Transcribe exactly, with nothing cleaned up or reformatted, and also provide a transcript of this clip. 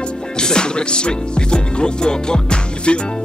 Let's set the record straight before we grow far apart. You feel me?